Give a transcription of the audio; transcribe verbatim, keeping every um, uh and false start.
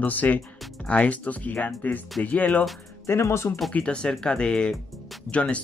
A estos gigantes de hielo. Tenemos un poquito acerca de Jon.